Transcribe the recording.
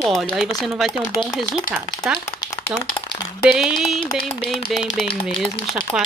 óleo, aí você não vai ter um bom resultado, tá? Então, bem, bem, bem, bem, bem mesmo, chacoalha.